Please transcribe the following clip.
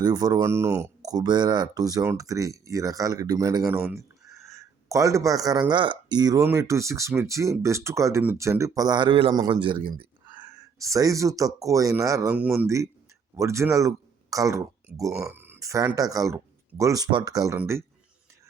341, Kubera 273 ఈ రకాలకి డిమాండ్గానే ఉంది. Quality ప్రకారంగా ఈ రోమి 26 మిర్చి బెస్ట్ క్వాలిటీ మిర్చి అండి. 16,000 అమ్మకం జరిగింది. సైజు తక్కువైనా రంగు ఉంది. Original colour, Fanta colour, gold spot colour అండి.